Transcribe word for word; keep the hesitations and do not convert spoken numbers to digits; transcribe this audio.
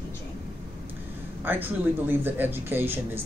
Teaching? I truly believe that education is